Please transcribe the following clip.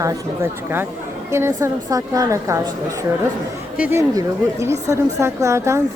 Karşımıza çıkar. Yine sarımsaklarla karşılaşıyoruz. Dediğim gibi bu iri sarımsaklardan.